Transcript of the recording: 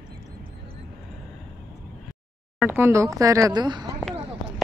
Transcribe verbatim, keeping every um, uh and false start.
ಮಾಡ್ಕೊಂಡು ಹೋಗ್ತಾ ಇರೋದು.